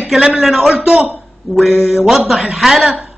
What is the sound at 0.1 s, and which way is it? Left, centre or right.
Speech, centre.